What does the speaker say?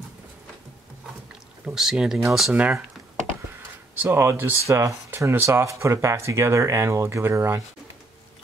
Don't see anything else in there. So I'll just turn this off, put it back together, and we'll give it a run.